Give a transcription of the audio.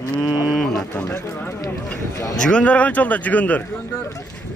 Мына, туугандар. Жүгөндөр канча болду, жүгөндөр?